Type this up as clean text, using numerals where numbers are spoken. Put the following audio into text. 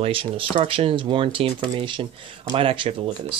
Instructions, warranty information. I might actually have to look at this.